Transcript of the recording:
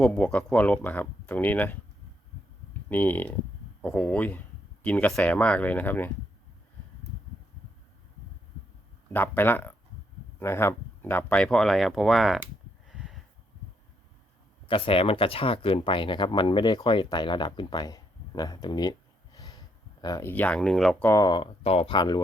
ขั้วบวกกับขั้วลบนะครับ ตรงนี้นะ นี่โอ้โห กินกระแสมากเลยนะครับเนี่ย ดับไปละ นะครับ ดับไปเพราะอะไรครับ เพราะว่า กระแสมันกระชากเกินไปนะครับ มันไม่ได้ค่อยไต่ระดับขึ้นไปนะตรงนี้ อีกอย่างหนึ่งเราก็ต่อผ่านหลว